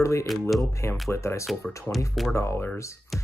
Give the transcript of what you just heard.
A little pamphlet that I sold for $24.